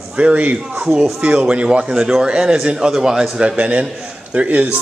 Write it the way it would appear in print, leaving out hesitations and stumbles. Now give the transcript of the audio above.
Very cool feel when you walk in the door, and as in otherwise that I've been in. There is